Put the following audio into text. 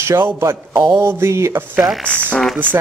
Show, but all the effects, the